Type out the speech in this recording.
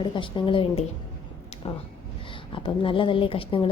കഷ്ണങ്ങൾ വേണ്ടേ? അപ്പം നല്ലതല്ലേ കഷ്ണങ്ങൾ.